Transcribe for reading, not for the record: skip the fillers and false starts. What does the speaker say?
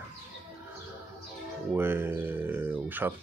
وشطة.